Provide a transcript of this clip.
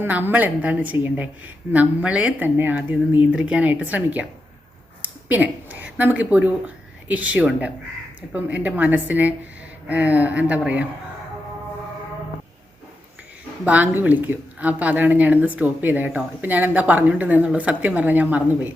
നമ്മൾ എന്താണ് ചെയ്യേണ്ടത്? നമ്മളെ തന്നെ ആദ്യം ഒന്ന് നിയന്ത്രിക്കാനായിട്ട് ശ്രമിക്കാം. പിന്നെ നമുക്കിപ്പോൾ ഒരു ഇഷ്യൂ ഉണ്ട്. ഇപ്പം എന്റെ മനസ്സിനെ എന്താ പറയുക, ബാങ്ക് വിളിക്കൂ. അപ്പോൾ അതാണ് ഞാനൊന്ന് സ്റ്റോപ്പ് ചെയ്തത് കേട്ടോ. ഇപ്പം ഞാൻ എന്താ പറഞ്ഞുകൊണ്ടിരുന്നതെന്നുള്ളത് സത്യം പറഞ്ഞാൽ ഞാൻ മറന്നുപോയി.